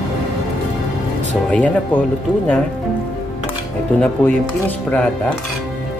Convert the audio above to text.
So, ayan na po, luto na. Ito na po yung finished product.